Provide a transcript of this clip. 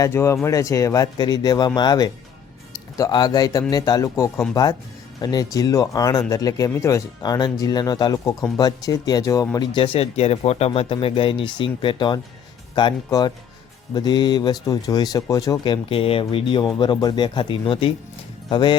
જોવા મળે છે એ વાત કરી દેવામાં આવે તો આ ગાય તમને તાલુકો ખંભાત અને જિલ્લો આણંદ, એટલે કે મિત્રો, આણંદ જિલ્લાનો તાલુકો ખંભાત છે, ત્યાં જોવા મળી જશે. અત્યારે ફોટામાં તમે ગાયની સિંગ પેટર્ન, કાનકટ, બધી વસ્તુ જોઈ શકો છો, કેમ કે એ વિડીયોમાં બરોબર દેખાતી નહોતી. હવે.